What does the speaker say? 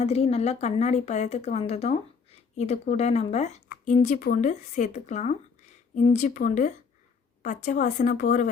மாதிரி நல்லா கண்ணாடி பதத்துக்கு வந்ததும் இது கூட நம்ம இஞ்சி பூண்டு சேர்த்துக்கலாம். இஞ்சி பூண்டு பச்சை வாசனை போகிற.